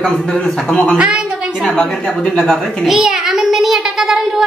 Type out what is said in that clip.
Kam sendiri sakamo kam. Ain do kain. China bager te budim laga to china. Iya, amem menia taka daroñ ruwa.